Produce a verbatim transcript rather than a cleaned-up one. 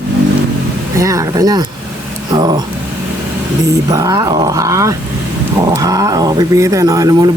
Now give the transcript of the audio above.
Ayan, nakita niya. Oh. Di ba? Oh ha. Oh ha. Oh, pipitin. Oh, lumulubog.